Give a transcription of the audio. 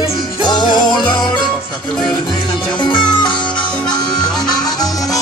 Oh Lord.